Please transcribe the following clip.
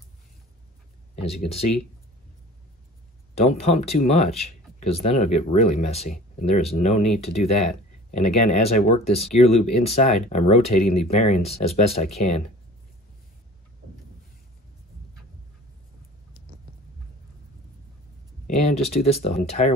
As you can see, don't pump too much, because then it'll get really messy, and there is no need to do that. And again, as I work this gear lube inside, I'm rotating the bearings as best I can. And just do this the entire